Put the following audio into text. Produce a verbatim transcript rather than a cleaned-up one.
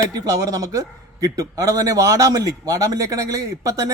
Flower നമുക്ക് കിട്ടും. അവിടെ തന്നെ വാടാമല്ലി, വാടാമല്ലിയൊക്കെ ആണെങ്കിൽ ഇപ്പം തന്നെ.